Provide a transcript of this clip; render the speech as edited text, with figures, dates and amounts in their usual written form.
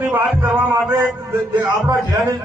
વાત કરવા માટે આપણા જૈન.